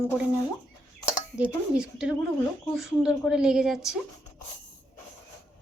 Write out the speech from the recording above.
করে নেব। দেখুন, বিস্কুটের গুঁড়োগুলো খুব সুন্দর করে লেগে যাচ্ছে।